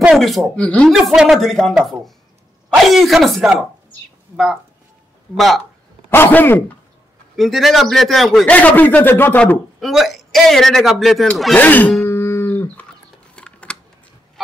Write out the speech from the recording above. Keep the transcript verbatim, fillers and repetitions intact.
Baw de sɔrɔ. Ne fɔlɔ ma deli k'an da fɔlɔ. Ayi, kana sigi a la. Ba ba. A ko mun? Nin tɛ ne ka bulletin ye koyi. E ka bulletin tɛ, jɔn ta don? N ko e yɛrɛ de ka bulletin don. Eyi.